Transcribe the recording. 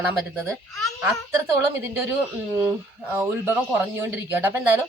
കാണാൻ പറ്റുന്നത്. അത്രത്തോളം ഇതിന്റെ ഒരു ഉത്ഭവം കുറഞ്ഞുകൊണ്ടിരിക്കുക കേട്ടോ. അപ്പോൾ എന്തായാലും